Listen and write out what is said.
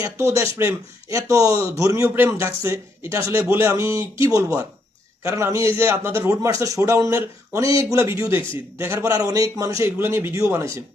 এত দেশপ্রেম, এত ধর্মীয় প্রেম জাগছে, এটা আসলে বলে আমি কি বলবো আর। কারণ আমি এই যে আপনাদের রোড মার্চের শোডাউনের অনেকগুলো ভিডিও দেখছি, দেখার পর আর অনেক মানুষ এগুলো নিয়ে ভিডিও বানাইছে।